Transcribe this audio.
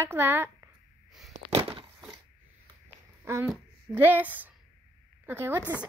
Like that. This. Okay, what's this?